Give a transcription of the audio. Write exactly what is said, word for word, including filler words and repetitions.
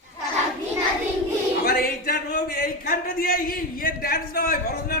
আবার এইটা রোগ এইখানটা দিয়ে ইয়ে ড্যান্স নয়, ভরতনাট্যম।